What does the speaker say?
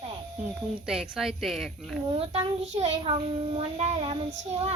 แตก พุงแตกไส้แตกแหละ หมูตั้งชื่อไอ้ทองม้วนได้แล้วมันชื่อว่า